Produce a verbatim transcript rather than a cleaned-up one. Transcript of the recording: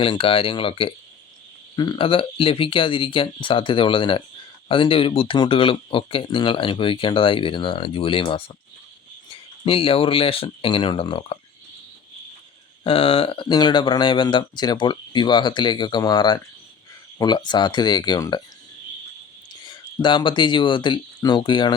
കാര്യങ്ങളൊക്കെ അത് ലഭിക്കാതിരിക്കാൻ സാധ്യതയുള്ളതിനാൽ അതിന്റെ ഒരു ബുദ്ധിമുട്ടുകളും ഒക്കെ നിങ്ങൾ അനുഭവിക്കേണ്ടതായി വരുന്നതാണ് ജൂലൈ മാസം. ഇനി ലവ് റിലേഷൻ എങ്ങനെയുണ്ടെന്ന് നോക്കാം. നിങ്ങളുടെ പ്രണയബന്ധം ചിലപ്പോൾ വിവാഹത്തിലേക്കൊക്കെ മാറാൻ ഉള്ള സാധ്യതയൊക്കെയുണ്ട്. ദാമ്പത്യ ജീവിതത്തിൽ നോക്കുകയാണെങ്കിൽ.